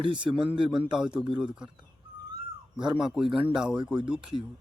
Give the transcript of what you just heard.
से મંદિર બનતા હોય તો વિરોધ કરતા. ઘરમાં કોઈ ગંડા હોય, કોઈ દુખી હોય.